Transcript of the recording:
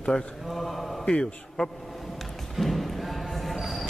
Tak. I już. Hop.